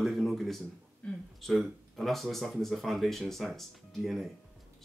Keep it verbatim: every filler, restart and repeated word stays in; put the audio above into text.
Living organism. Mm. So, and that's always something that's the foundation of science, D N A.